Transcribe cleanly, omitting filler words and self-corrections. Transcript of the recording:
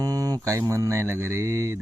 काही मन नाही लगे रे।